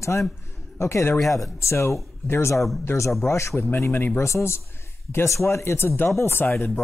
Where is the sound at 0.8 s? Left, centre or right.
Left.